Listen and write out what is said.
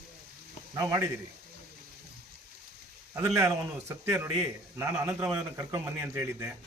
ನಾವು ಮಾಡಿದ್ದೀರಿ. ಅದರಲ್ಲೇ ಅವನು ಸತ್ಯ ನೋಡಿ, ನಾನು ಅನಂತರಾಮಯ್ಯವ್ರನ್ನ ಕರ್ಕೊಂಡು ಬನ್ನಿ ಅಂತ ಹೇಳಿದ್ದೆ.